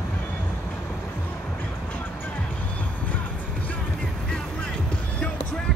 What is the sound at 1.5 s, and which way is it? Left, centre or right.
Music, left.